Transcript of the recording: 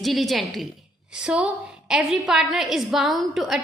Diligently. So every partner is bound to.